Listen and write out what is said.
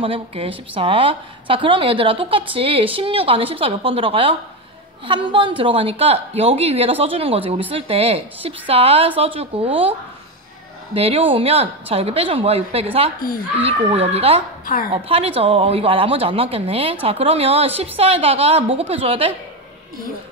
한번 해볼게. 14. 자, 그러면 얘들아 똑같이 16 안에 14 몇 번 들어가요? 한 번 들어가니까 여기 위에다 써주는 거지. 우리 쓸 때 14 써주고 내려오면 자, 여기 빼주면 뭐야? 6 빼기 4? 2. 2고 여기가 8. 8이죠. 이거 나머지 안 남겠네. 자, 그러면 14에다가 뭐 곱해줘야 돼? 2.